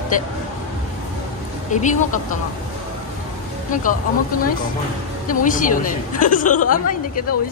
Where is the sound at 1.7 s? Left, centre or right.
Left.